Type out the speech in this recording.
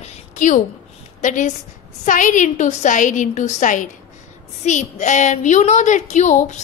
cube, that is side into side into side. See, and you know that cubes.